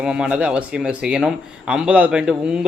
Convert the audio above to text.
அவசியமே செய்யணும். 50வது பாயிண்ட்.